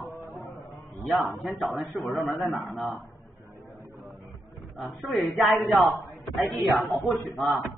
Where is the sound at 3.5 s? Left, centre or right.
Right.